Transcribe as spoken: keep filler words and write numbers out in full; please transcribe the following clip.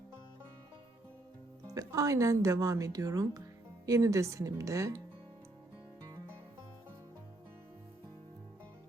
Ve aynen devam ediyorum. Yeni desenimde.